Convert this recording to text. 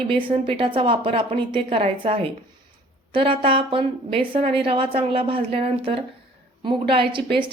बेसन पिठाचा वापर आपण इथे करायचा आहे. तर आता आपण बेसन आणि रवा चांगला भाजल्यानंतर मूग डाळीची पेस्ट.